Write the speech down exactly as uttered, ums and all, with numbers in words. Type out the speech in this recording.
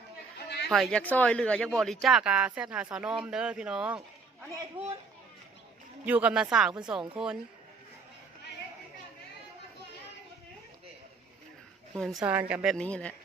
ไผอยากซอยเหลืออยากบริจาคอะแซ่บหาสาวนอมเด้อพี่น้อง อันนี้ไอ้ทูน อยู่กับน้าสาวเพิ่นสองคน เงินซานกันแบบนี้แหละ